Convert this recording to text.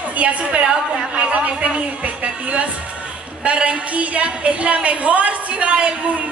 Y ha superado completamente mis expectativas. Barranquilla es la mejor ciudad del mundo.